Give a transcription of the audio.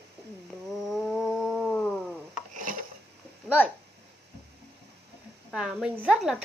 Đây. Và mình rất là